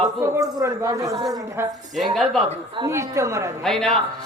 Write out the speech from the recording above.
ఒక్క కొడుకు రాని బాబు వద్దురా బిడ్డ. ఏం కాదు బాబు. నీ ఇష్టం మరి అది. అయినా.